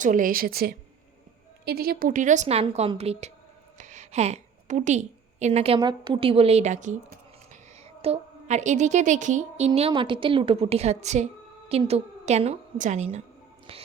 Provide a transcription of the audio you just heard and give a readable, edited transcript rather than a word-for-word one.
চলে এসেছে। এদিকে পুটিরও স্নান কমপ্লিট। হ্যাঁ, পুটি, এনাকে আমরা পুটি বলেই ডাকি। তো আর এদিকে দেখি ইনিও মাটিতে লুটোপুটি খাচ্ছে, কিন্তু কেন জানি না।